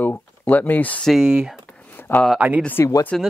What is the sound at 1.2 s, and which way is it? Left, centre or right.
Speech, centre.